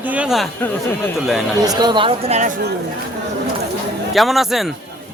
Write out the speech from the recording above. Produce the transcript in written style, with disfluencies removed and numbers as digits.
রসুনও তো নেয় না। কেমন আছেন?